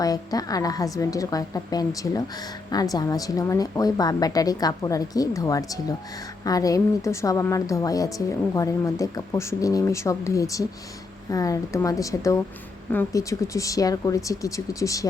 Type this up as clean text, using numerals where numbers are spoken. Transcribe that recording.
কয়েকটা, আর হাজব্যান্ডের কয়েকটা প্যান্ট ছিল আর জামা ছিল, মানে ওই ব্যাটারি কাপড় আর কি ধোয়ার ছিল। আর এমনি তো সব আমার ধোয়াই আছে ঘরের মধ্যে, পরশু দিন আমি সব ধুয়েছি। আর তোমাদের সাথেও কিছু কিছু শেয়ার করেছি, কিছু কিছু শেয়ার।